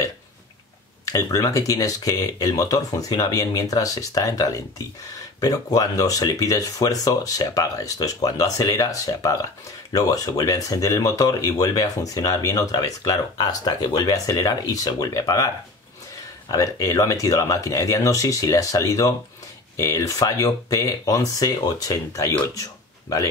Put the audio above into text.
El problema que tiene es que el motor funciona bien mientras está en ralentí, pero cuando se le pide esfuerzo se apaga. Esto es, cuando acelera se apaga. Luego se vuelve a encender el motor y vuelve a funcionar bien otra vez, claro, hasta que vuelve a acelerar y se vuelve a apagar. A ver, lo ha metido la máquina de diagnosis y le ha salido el fallo P1188, ¿vale?